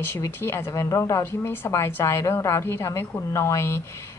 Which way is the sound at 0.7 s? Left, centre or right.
Left.